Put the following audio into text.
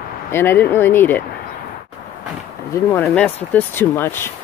And I didn't really need it. I didn't want to mess with this too much.